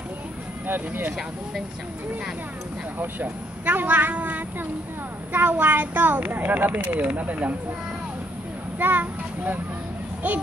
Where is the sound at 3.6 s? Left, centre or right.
Right.